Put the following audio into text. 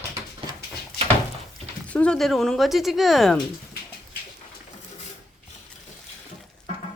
순서대로 오는 거지 지금?